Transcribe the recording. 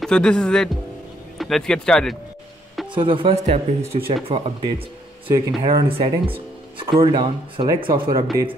So this is it. Let's get started. So the first step is to check for updates. So you can head on to settings, scroll down, select software updates.